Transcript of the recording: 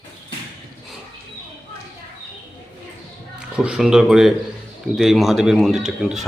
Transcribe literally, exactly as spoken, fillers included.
খুব সুন্দর করে কিন্তু এই মহাদেবের মন্দিরটা কিন্তু।